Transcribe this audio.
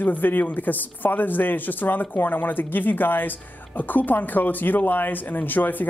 Do a video because Father's Day is just around the corner. I wanted to give you guys a coupon code to utilize and enjoy if you